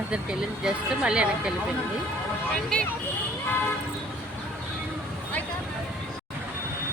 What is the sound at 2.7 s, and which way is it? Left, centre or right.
Speech, centre.